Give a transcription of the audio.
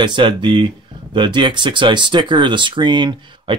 I said, the DX6i sticker, the screen, I